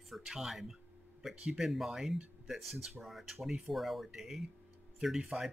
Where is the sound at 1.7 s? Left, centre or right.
Centre.